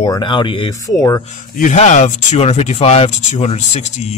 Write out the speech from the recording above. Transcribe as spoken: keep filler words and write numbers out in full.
Or an Audi A four, you'd have two hundred fifty-five to two hundred sixty.